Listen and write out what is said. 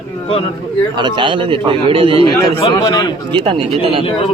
ఆడ జాగలేదు, ఎట్లా వీడియో గీతాన్ని.